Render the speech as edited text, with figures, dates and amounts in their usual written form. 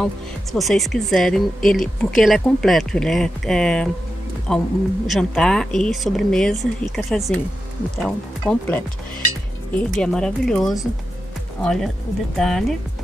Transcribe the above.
Se vocês quiserem, ele, porque ele é completo, ele é um jantar e sobremesa e cafezinho. Então, completo. Ele é maravilhoso. Olha o detalhe.